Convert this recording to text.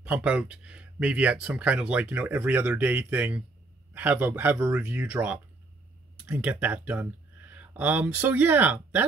Pump out maybe at some kind of like, you know, every other day thing, have a review drop and get that done. So yeah,